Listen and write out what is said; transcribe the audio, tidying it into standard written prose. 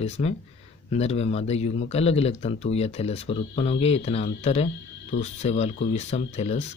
इसमें नर व मादा युग्मक अलग अलग तंतु या थैलस पर उत्पन्न होंगे, इतना अंतर है, तो उस शैवाल को विषम थैलस।